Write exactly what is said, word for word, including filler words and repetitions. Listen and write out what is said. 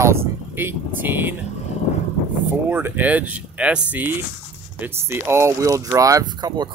thousand eighteen Ford Edge S E. It's the all-wheel drive. A couple of